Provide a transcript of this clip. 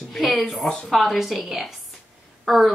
His Awesome. Father's Day gifts early.